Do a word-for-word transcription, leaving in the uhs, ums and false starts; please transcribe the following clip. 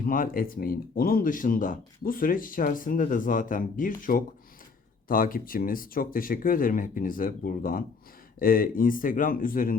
İhmal etmeyin. Onun dışında bu süreç içerisinde de zaten birçok takipçimiz, çok teşekkür ederim hepinize buradan. Ee, Instagram üzerinden.